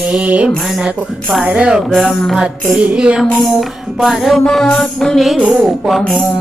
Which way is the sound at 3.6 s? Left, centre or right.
Centre.